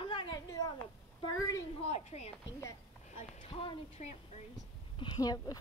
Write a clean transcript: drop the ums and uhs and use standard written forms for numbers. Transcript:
I'm not gonna do it on a burning hot tramp and get a ton of tramp burns. Yep.